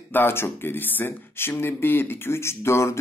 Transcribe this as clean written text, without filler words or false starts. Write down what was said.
daha çok gelişsin. Şimdi 1, 2, 3, 4'ü.